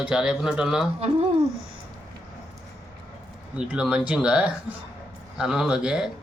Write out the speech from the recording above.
చాలా అయిపోయినట్టున్నావు. వీటిలో మంచిగా అన్నంలోకి.